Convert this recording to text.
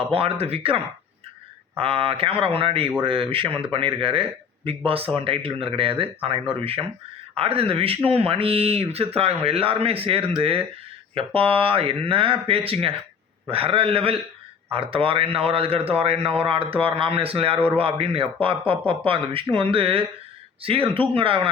அப்போ அடுத்து விக்ரம் கேமரா முன்னாடி ஒரு விஷயம் வந்து பண்ணியிருக்காரு. Bigg Boss 7 title winner கிடையாது, ஆனால் இன்னொரு விஷயம். அடுத்து இந்த விஷ்ணு, மணி, விசித்ரா இவங்க எல்லாருமே சேர்ந்து எப்பா என்ன பேச்சுங்க, வேற லெவல். அடுத்த வாரம் என்ன வரும், அதுக்கு அடுத்த வாரம் என்ன வரும், அடுத்த வாரம் நாமினேஷனில் யார் வருவா அப்படின்னு எப்பா எப்பா எப்பா அப்பா அந்த விஷ்ணு வந்து சீக்கிரம் தூக்குங்கடா அவனை.